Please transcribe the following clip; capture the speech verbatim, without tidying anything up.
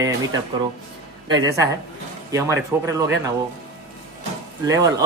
Meetup करो। Guys ऐसा है कि हमारे छोकरे लोग हैं ना, वो लेवल।